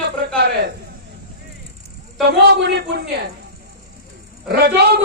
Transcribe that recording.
प्रकार आहेत. तमोगुणी पुण्य आहे, रजोगुणी.